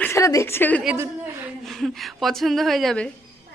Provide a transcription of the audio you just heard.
তারা দেখছে, এ পছন্দ হয়ে যাবে।